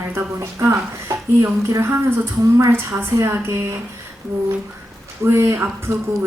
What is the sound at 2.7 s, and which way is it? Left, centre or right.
A woman's voice, right.